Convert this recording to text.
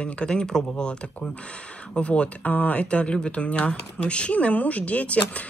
Никогда не пробовала такую. Вот, это любят у меня мужчины, муж, дети.